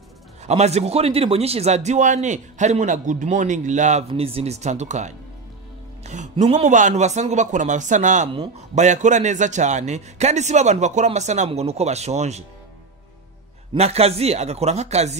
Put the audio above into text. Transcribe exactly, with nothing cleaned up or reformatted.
Amaze gukora indirimbo nyinshi za D one, harimo na Good Morning Love n'izindi zitandukanye. Ni umwe mu bantu basanzwe bakora amasanamu bayakora neza cyane, kandi si ba bantu bakora amasanamu ngo nuko bashonje. N'akazi agakora nk'akazi.